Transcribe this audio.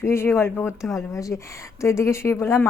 শুয়ে শুয়ে গল্প করতে ভালোবাসি। তো এদিকে শুয়ে পড়লাম।